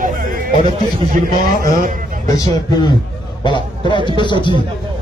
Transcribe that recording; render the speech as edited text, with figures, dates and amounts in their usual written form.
On est tous musulmans, hein. Baissons un peu. Voilà. Toi, tu peux sortir.